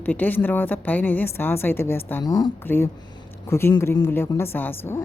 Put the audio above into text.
పెట్టేసిన తర్వాత పైన అయితే సాస్ అయితే వేస్తాను. కుకింగ్ క్రీమ్ లేకుండా సాసు.